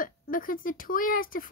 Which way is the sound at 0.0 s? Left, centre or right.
Left.